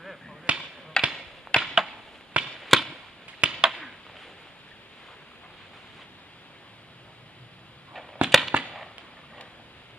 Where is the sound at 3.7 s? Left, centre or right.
Centre.